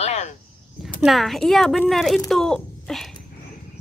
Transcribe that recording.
Nah, iya benar itu.